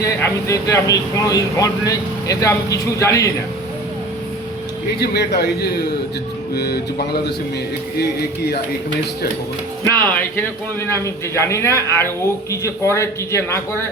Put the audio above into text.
আমি তো এতে আমি কোনো ইনভলভ নেই, এতে আমি কিছু জানি না। এই যে মেয়েটা, এই যে বাংলাদেশের মেয়ে, এ কি এখানে এসছে কখনো? না, এখানে কোনোদিন আমি জানি না। আর ও কী যে করে কি যে না করে।